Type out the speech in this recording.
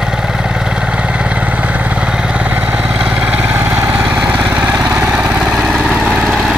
(no speech)